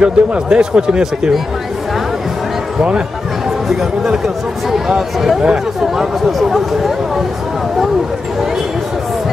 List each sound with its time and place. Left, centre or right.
0.0 s speech: right
4.6 s speech: centre